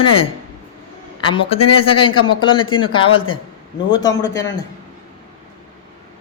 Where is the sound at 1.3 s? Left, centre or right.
Centre.